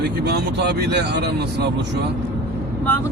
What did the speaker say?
Peki Mahmut abiyle aran nasıl abla şu an? Mahmut.